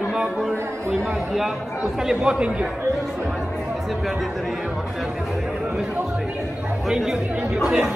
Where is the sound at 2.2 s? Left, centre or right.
Centre.